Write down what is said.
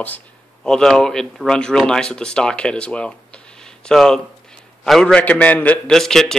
Although it runs real nice with the stock head as well. So I would recommend this kit to